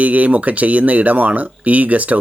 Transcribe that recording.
ചെയ്യുകയും ഒക്കെ ചെയ്യുന്ന ഇടമാണ് ഈ ഗസ്റ്റ് ഹൗസ്.